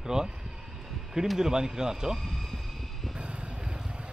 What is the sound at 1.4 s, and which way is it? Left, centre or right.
Speech, right.